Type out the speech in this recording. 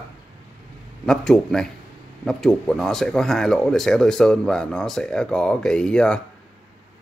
Nắp chụp này, nắp chụp của nó sẽ có hai lỗ để xé tơi sơn và nó sẽ có cái.